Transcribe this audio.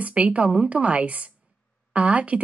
Respeito a muito mais. A arquitetura.